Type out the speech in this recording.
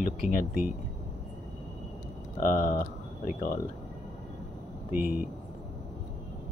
Looking at the what do you call the.